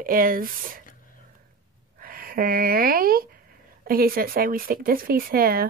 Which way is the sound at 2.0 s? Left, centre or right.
Right.